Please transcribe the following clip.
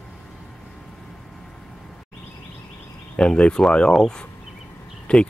And they fly off, take